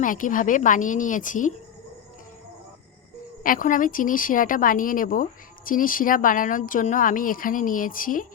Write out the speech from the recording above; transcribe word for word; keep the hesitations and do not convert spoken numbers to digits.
একইভাবে বানিয়ে নিয়েছি। এখন আমি চিনির শিরাটা বানিয়ে নেব। চিনির শিরা বানানোর জন্য আমি এখানে নিয়েছি।